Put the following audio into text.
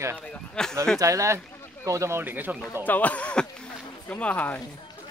嘅，女仔咧過咗某個年紀出唔到道。就咁啊係。